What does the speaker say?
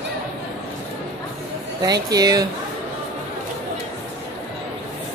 Thank you.